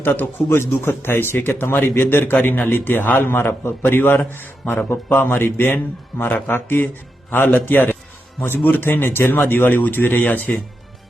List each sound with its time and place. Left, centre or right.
0.0 s a man's voice: left